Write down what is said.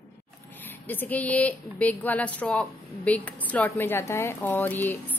जैसे कि ये बिग वाला straw big slot में जाता है और ये।